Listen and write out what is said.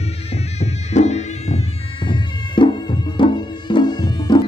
(no speech)